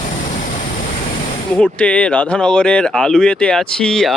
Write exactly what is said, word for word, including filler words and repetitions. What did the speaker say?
মুহূর্তে রাধানগরের আলুয়েতে আছি।